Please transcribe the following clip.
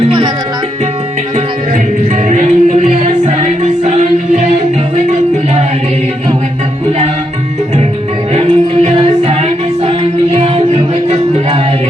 2011. रंगुल्या San सानुल्या गवत फुला रे गवत फुला, रंग रंगुल्या सान सानुल्या गवत फुला रे.